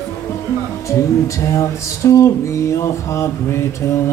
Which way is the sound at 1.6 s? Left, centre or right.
Left.